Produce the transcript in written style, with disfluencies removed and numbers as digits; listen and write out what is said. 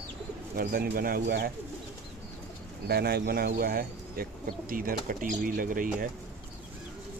गर्दन भी बना हुआ है, डैना भी बना हुआ है, एक पत्ती इधर कटी हुई लग रही है।